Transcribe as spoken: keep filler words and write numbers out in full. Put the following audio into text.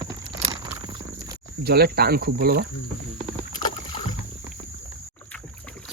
জলের টান খুব, বলো বা।